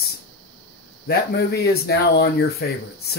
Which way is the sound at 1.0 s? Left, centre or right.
Left.